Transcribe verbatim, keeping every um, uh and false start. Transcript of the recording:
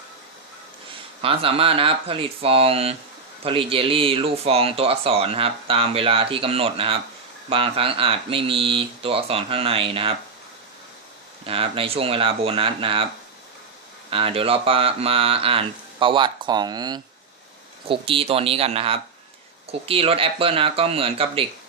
ความสามารถนะครับผลิตฟองผลิตเยลลี่รูปฟองตัวอักษรนะครับ ตามเวลาที่กำหนดนะครับ บางครั้งอาจไม่มีตัวอักษรข้างในนะครับ นะครับ ในช่วงเวลาโบนัสนะครับ อ่าเดี๋ยวเรามาอ่านประวัติของ คุกกี้ตัวนี้กันนะครับ คุกกี้รสแอปเปิลนะก็เหมือนกับเด็ก